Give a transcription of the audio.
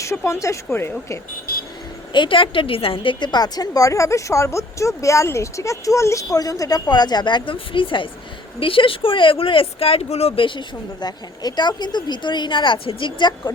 550 করে। ওকে, এটা একটা ডিজাইন দেখতে পাচ্ছেন, বডি হবে সর্বোচ্চ 42, ঠিক আছে, 44 পর্যন্ত এটা পরা যাবে, একদম ফ্রি সাইজ। বিশেষ করে এগুলোর স্কার্টগুলো বেশি সুন্দর দেখেন, এটাও কিন্তু ভিতরে ইনার আছে, জিগজ্যাগ।